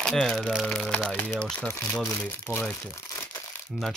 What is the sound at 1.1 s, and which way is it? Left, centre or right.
Speech, left.